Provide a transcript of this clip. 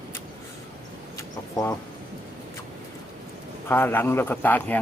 ปลาค่อ ผ่าหลังแล้วก็ตากแห้ง